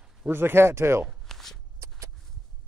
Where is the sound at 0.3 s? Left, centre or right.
Right.